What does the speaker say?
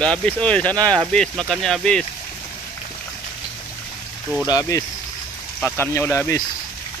Udah habis, oi, sana habis, makannya habis. Tuh udah habis, pakannya udah habis.